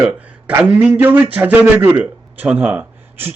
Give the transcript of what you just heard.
강민경을 찾아내거라. 전하,